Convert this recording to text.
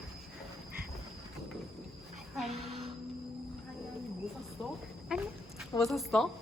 Hi, 하이, 뭐 샀어? 아니. 뭐 샀어?